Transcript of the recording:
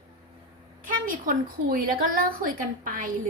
แค่มีคนคุยแล้วก็เลิกคุยกันไปหรือ